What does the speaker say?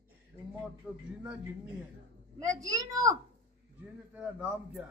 उम्र तो जीना जिन्नी है? मैं जीन हूँ। जिन, तेरा नाम क्या है?